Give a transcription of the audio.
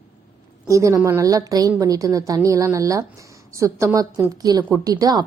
இது நம்ம நல்லா ட்ரெயின் பண்ணிவிட்டு இந்த தண்ணியெல்லாம் நல்லா சுத்தமாக கீழே கொட்டிட்டு.